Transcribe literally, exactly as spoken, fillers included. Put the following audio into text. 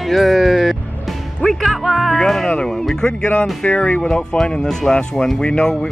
Yay! We got one! We got another one. We couldn't get on the ferry without finding this last one. We know we,